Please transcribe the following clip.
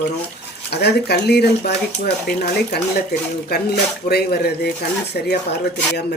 வரும். அதாவது கல்லீரல் பாதிப்பு அப்படின்னாலே கண்ணில் தெரியும். கண்ணில் புரை வர்றது, கண் சரியாக பார்வை தெரியாமல்.